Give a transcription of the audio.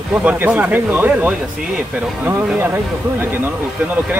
Porque son arreglos de él. Oiga, sí, pero no son arreglos suyos. Aunque usted no lo crea.